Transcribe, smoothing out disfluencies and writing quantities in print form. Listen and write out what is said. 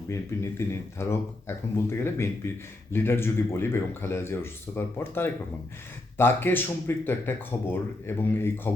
বিএনপির নীতি নির্ধারক, এখন বলতে গেলে বিএনপির লিডার যদি বলি, বেগম খালেদা জিয়ার অসুস্থতার পর তারেক রহমান, তাকে সম্পৃক্ত একটা খবর এবং এই খবর।